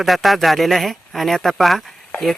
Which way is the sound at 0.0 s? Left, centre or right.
Centre.